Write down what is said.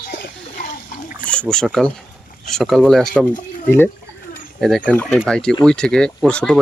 শুভ সকাল। সকালবেলায় আসলাম বিলে। এই দেখেন এই ভাইটি ওই থেকে ওর ছোট।